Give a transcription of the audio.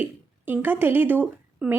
ఇంకా తెలీదు.